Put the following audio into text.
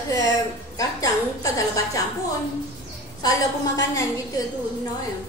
Kacang, bukan salah kacang pun. Salah pemakanan kita tu sebenarnya.